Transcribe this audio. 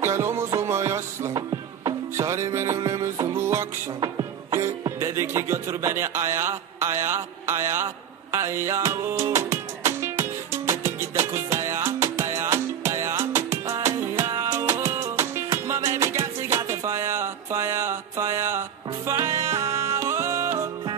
Gel omuzuma yaslan. Shawty, benimle misin bu akşam? Yeah. Dedi ki götür beni aya aya aya aya oh. Dedim gide kuzaya aya aya aya oh. My baby got she got the fire fire fire fire oh.